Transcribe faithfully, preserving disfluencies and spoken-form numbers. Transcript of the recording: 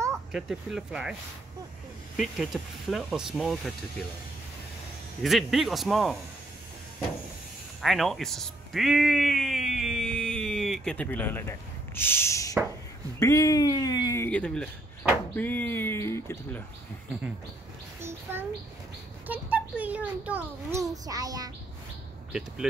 Caterpillar fly? Big caterpillar or small caterpillar? Is it big or small? I know, it's a big caterpillar like that. Shh. Big caterpillar. Big caterpillar. Caterpillar don't mean saya. Caterpillar.